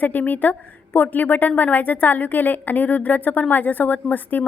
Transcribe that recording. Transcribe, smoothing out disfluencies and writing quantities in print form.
साठी मी इथं पोटली बटन बनवायचं चालू केले आणि रुद्राचं पण माझ्यासोबत मस्ती.